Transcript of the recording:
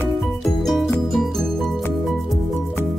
(no speech)